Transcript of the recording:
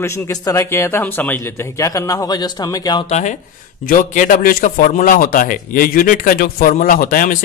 किस तरह किया जाता है हम समझ लेते हैं। क्या करना होगा, जस्ट हमें क्या होता है, जो KWH का फॉर्मूला होता है, ये यूनिट का जो फॉर्मूला होता है, हम इसे